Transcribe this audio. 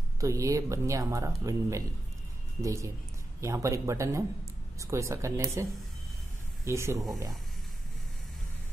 तो ये बन गया हमारा विंड मिल। देखिए यहाँ पर एक बटन है, इसको ऐसा करने से ये शुरू हो गया।